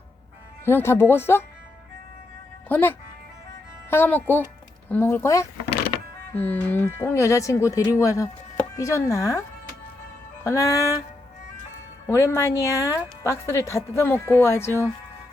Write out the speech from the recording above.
저녁 다 먹었어? 건아, 사과 먹고 안 먹을 거야? 꼭 여자친구 데리고 와서 삐졌나? 건아, 오랜만이야. 박스를 다 뜯어먹고 아주.